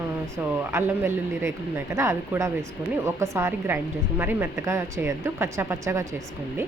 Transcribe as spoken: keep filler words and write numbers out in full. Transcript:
So అల్లం వెల్లుల్లి రేకులు ఉన్నాయి కదా, అవి కూడా వేసుకొని ఒకసారి గ్రైండ్ చేసుకుని, మరీ మెత్తగా చేయొద్దు, కచ్చా పచ్చగా చేసుకోండి.